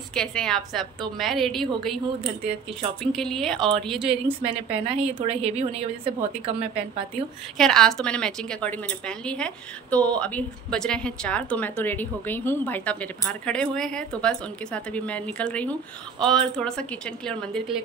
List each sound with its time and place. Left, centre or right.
0.1 s a woman's voice: centre
3.0 s a woman's voice: centre
4.5 s a woman's voice: right
7.5 s a woman's voice: centre